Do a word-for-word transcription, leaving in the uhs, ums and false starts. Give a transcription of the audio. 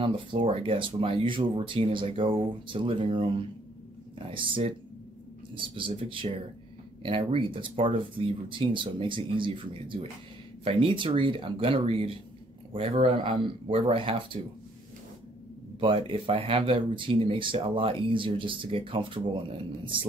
On the floor, I guess, but my usual routine is I go to the living room and I sit in a specific chair and I read. That's part of the routine, so it makes it easier for me to do it. If I need to read, I'm gonna read wherever I'm, I'm wherever I have to. But if I have that routine, it makes it a lot easier just to get comfortable and, and, and